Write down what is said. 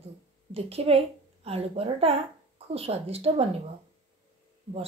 ଦେଖିବେ ଆଳୁ ପରଟା ଖୁବ୍ ସ୍ୱାଦିଷ୍ଟ ବନିବ।